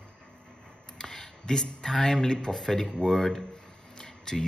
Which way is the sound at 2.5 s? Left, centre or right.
Centre.